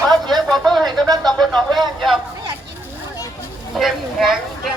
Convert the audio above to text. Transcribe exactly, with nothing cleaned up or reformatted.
ขอเสียงปรบมือให้กำนันตำบลหนองแวงครับ เข้มแข็งเข้ม